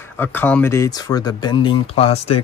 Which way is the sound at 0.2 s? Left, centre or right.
Centre.